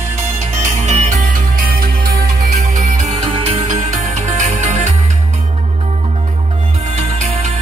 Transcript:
(no speech)